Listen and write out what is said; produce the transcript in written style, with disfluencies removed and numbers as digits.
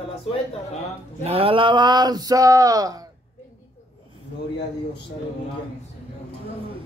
La suelta. La alabanza. Gloria a Dios, aleluya.